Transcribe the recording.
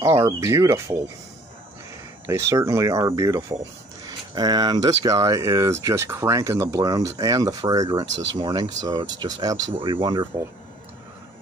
Are beautiful. They certainly are beautiful. And this guy is just cranking the blooms and the fragrance this morning, so it's just absolutely wonderful.